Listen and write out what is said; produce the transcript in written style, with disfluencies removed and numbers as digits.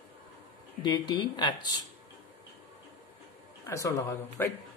DTH ऐसा लगा दो, राइट।